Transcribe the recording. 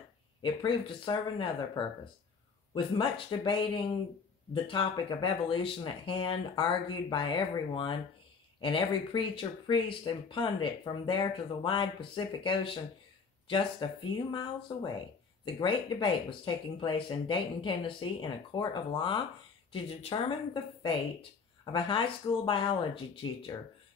It proved to serve another purpose. With much debating the topic of evolution at hand, argued by everyone and every preacher, priest, and pundit from there to the wide Pacific Ocean, just a few miles away, the great debate was taking place in Dayton, Tennessee, in a court of law to determine the fate of a high school biology teacher.